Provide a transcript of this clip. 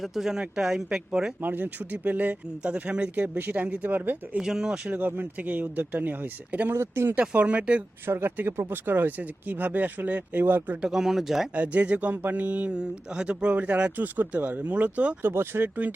তো যেন একটা ইম্প্যাক্ট পড়ে, মানুষজন ছুটি পেলে তাদের ফ্যামিলিকে বেশি টাইম দিতে পারবে। তো এই জন্য আসলে গভর্নমেন্ট থেকে এই উদ্যোগটা নেওয়া হয়েছে। এটা মূলত তিনটা ফরম্যাটে সরকার থেকে প্রপোজ করা হয়েছে যে কিভাবে আসলে এই ওয়ার্কলোডটা কমানো যায়। যে যে কোম্পানি হয়তো প্রবাবলি তারা চুজ করতে পারবে। মূলত তো বছরের 20